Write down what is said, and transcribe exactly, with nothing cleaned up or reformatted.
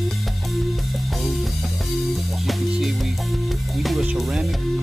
Closing process. As you can see, we, we do a ceramic.